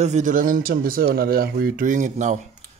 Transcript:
Video lenginithembise yona leya, we doing it now.